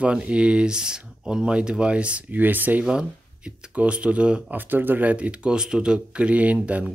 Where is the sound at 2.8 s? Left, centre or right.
Centre.